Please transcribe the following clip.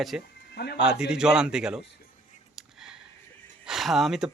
আছে, আর দিদি জল আনতে গেল। হ্যাঁ, আমি তো।